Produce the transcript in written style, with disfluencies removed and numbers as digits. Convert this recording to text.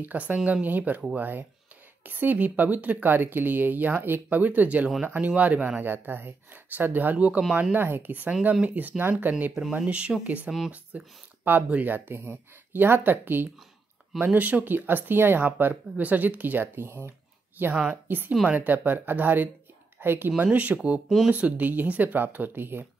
का संगम यहीं पर हुआ है। किसी भी पवित्र कार्य के लिए यहाँ एक पवित्र जल होना अनिवार्य माना जाता है। श्रद्धालुओं का मानना है कि संगम में स्नान करने पर मनुष्यों के समस्त पाप धुल जाते हैं। यहाँ तक कि मनुष्यों की अस्थियाँ यहाँ पर विसर्जित की जाती हैं। यहाँ इसी मान्यता पर आधारित है कि मनुष्य को पूर्ण शुद्धि यहीं से प्राप्त होती है।